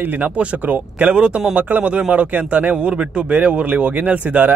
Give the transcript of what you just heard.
ಇಲ್ಲಿನ ಪೋಷಕರು. ಕೆಲವರು ತಮ್ಮ ಮಕ್ಕಳ ಮದುವೆ ಮಾಡೋಕೆ ಅಂತಾನೆ ಊರ್ ಬಿಟ್ಟು ಬೇರೆ ಊರಲ್ಲಿ ಹೋಗಿ ನೆಲೆಸಿದ್ದಾರೆ.